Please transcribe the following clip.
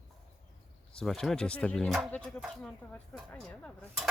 Zobaczymy, czy jest stabilnie. Gorzej, że nie mam do czego przymontować. A nie, dobra.